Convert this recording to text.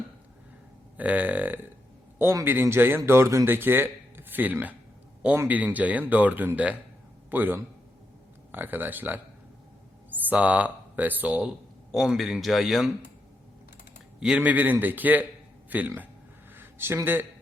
11. ayın 4'ündeki filmi. 11. ayın 4'ünde. Buyurun arkadaşlar. Sağ ve sol. 11. ayın 21'indeki filmi. Şimdi.